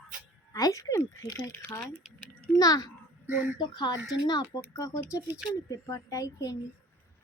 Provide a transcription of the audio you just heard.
Ice cream খাই খাই খাই না, বোন তো খাওয়ার জন্য অপেক্ষা করছে পিছনে, পেপারটাই খেয়ে নি।